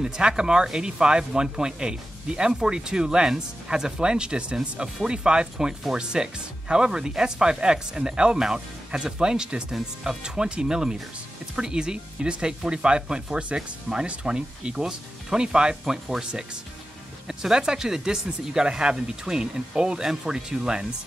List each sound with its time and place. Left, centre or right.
0.0 s speech: right
17.3 s speech: centre